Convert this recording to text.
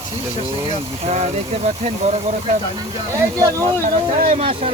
দেখুন। হ্যাঁ, দেখতে পাচ্ছেন বড় বড় সব। মাশাআল্লাহ।